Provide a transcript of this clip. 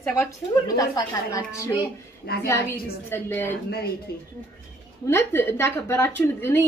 ያሰባችሁትን ሁሉ ታሳካላችሁ። እግዚአብሔር ይስጥልን። እመቤቴ። እውነት እንዳከበራችሁን እኔ።